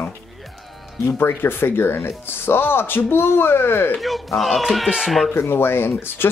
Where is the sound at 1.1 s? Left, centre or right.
Left.